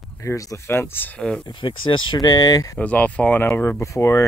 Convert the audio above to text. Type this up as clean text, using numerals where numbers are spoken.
Here's the fence I fixed yesterday. It was all falling over before.